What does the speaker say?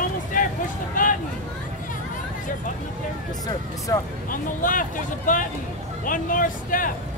Almost there. Push the button. Is there a button up there? Yes, sir. Yes, sir. On the left, there's a button. One more step.